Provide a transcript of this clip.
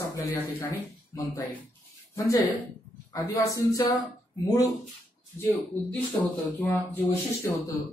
आपल्याला या ठिकाणी म्हणता येईल. म्हणजे आदिवासींचं मूळ जे उद्दिष्ट होतं किंवा जे वैशिष्ट्य होतं.